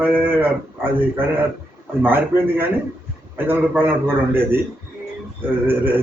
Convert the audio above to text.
అది కానీ అది మారిపోయింది, కానీ 500 రూపాయల నోటు కూడా ఉండేది.